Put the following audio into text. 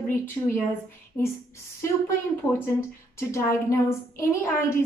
Every 2 years is super important to diagnose any eye